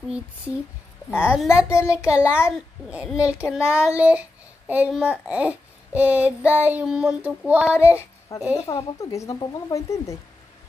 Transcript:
Quizzi. Andate nel canale e dai un monto cuore. Tenta falar português, senão o povo não vai entender.